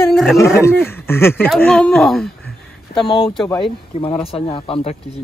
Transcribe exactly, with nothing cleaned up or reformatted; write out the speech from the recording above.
Ngerem-ngerem. Ya ngomong. Kita mau cobain gimana rasanya pump track di sini.